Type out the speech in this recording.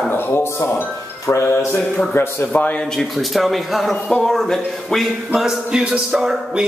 The whole song. Present progressive ing, please tell me how to form it. We must use a start. We